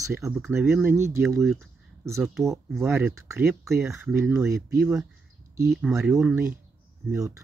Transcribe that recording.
Обыкновенно не делают, зато варят крепкое хмельное пиво и мореный мед.